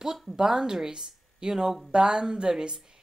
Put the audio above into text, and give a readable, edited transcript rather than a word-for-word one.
Put boundaries, you know, boundaries.